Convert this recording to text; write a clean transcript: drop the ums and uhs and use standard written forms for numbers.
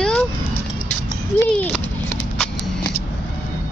2, 3.